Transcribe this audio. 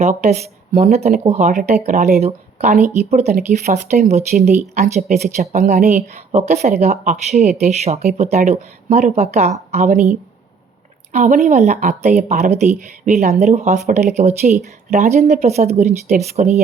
Doctors మొన్న తనకు heart attack రాలేదు, కానీ ఇప్పుడు తనకి ఫస్ట్ టైం వచ్చింది అని చెప్పేసి చెప్పంగానే ఒక్కసారిగా అక్షయ్ అయితే షాక్ అయిపోతాడు. మరోపక్క అవని వాళ్ళ అత్తయ్య పార్వతి వీళ్ళందరూ హాస్పిటల్కి వచ్చి రాజేంద్ర ప్రసాద్ గురించి తెలుసుకొని.